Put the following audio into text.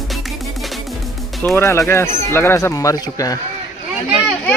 सो रहे हैं, लग रहा है सब मर चुके हैं।